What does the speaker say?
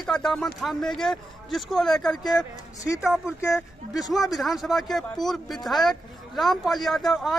का दामन थामेंगे, जिसको लेकर के सीतापुर के बिसवां विधानसभा के पूर्व विधायक रामपाल यादव आज।